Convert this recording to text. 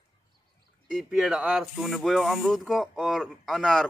ये पेड़ आर तूने बोयो अमरूद को और अनार।